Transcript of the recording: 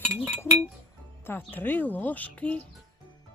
Цукру та 3 ложки.